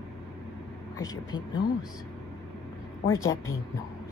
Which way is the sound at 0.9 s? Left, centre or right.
Centre.